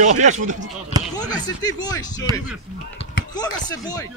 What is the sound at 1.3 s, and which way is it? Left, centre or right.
Speech, centre.